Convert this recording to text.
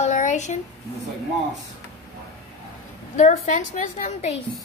Coloration. Looks like moss. Their fence system, they